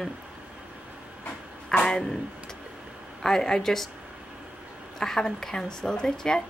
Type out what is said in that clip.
And I haven't cancelled it yet.